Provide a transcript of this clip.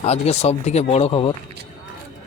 আজকে সব থেকে বড় খবর।